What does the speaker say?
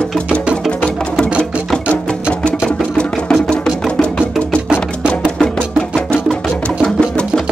(no speech)